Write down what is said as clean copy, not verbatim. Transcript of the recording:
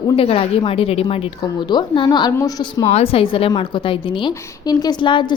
ಉಂಡೆಗಳಾಗಿ ಮಾಡಿ ರೆಡಿ ಮಾಡಿ ಇಟ್ಕೊಬೋದು. ನಾನು ಆಲ್ಮೋಸ್ಟ್ ಸ್ಮಾಲ್ ಸೈಜಲ್ಲೇ ಮಾಡ್ಕೋತಾ ಇದ್ದೀನಿ. In case large.